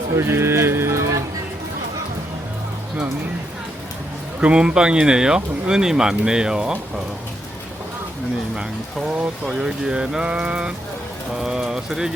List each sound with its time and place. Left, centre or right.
0.2 s speech: right
4.4 s speech: centre
9.5 s speech: centre